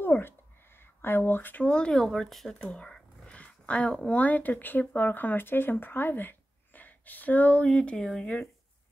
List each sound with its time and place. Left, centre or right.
0.0 s a sound: left
0.7 s speech: left; by 2.0 s centre
2.0 s speech: centre
2.7 s speech: centre
7.6 s speech: centre